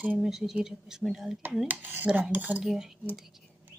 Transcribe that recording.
मैं उसी जीरे को इसमें डाल के हमने ग्राइंड कर लिया है। ये देखिए।